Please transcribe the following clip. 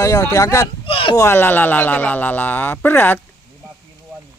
Ayo diangkat. Walalalalalala. Berat.